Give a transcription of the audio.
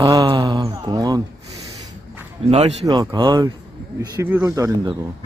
아, 공원 날씨가 가을 11월 달인데도.